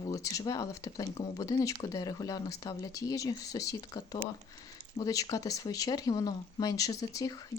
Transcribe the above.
Вулиці живе, але в тепленькому будиночку, де регулярно ставлять їжі сусідка, то буде чекати свої черги, воно менше за цих.